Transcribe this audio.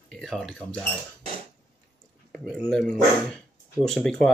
It hardly comes out. A bit of lemon on there. Wilson, be quiet.